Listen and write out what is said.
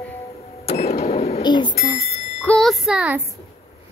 Estas cosas.